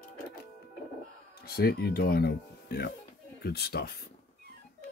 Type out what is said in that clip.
See it, Udinal. Yeah, good stuff.